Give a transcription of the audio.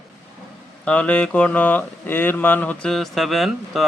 তাহলে কর্ণ এর মান হচ্ছে 7। তো।